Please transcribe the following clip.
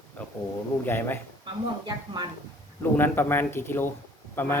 โอ้โห ลูกใหญ่ไหม มะม่วงยักษ์มัน ลูกนั้นประมาณกี่กิโล ประมาณ